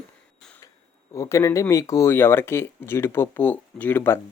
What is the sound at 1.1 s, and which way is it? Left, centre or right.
Speech, left.